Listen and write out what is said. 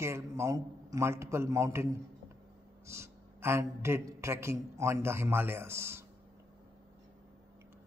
Scaled multiple mountains and did trekking on the Himalayas.